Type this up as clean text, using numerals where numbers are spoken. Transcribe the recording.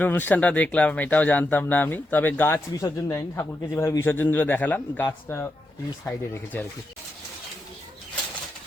অনুষ্ঠানটা দেখলাম, এটাও জানতাম না আমি। তবে গাছ বিসর্জন দেয়নি, ঠাকুরকে যেভাবে বিসর্জন দিল দেখালাম, গাছটা সাইডে রেখেছে আর কি।